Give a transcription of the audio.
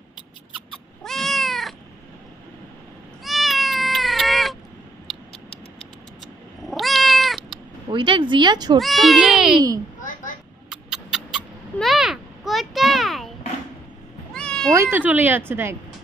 ওই দেখ জিয়া, ছোট্ট মেয়ে। মা কোথায়? ওই তো চলে যাচ্ছে দেখ।